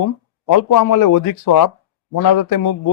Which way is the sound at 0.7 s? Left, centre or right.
Left.